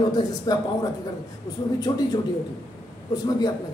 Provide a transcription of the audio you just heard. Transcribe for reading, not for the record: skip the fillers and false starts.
होता है जिस पे आप पाँव रख के करते, उसमें भी छोटी छोटी होती है, उसमें भी आप लगा।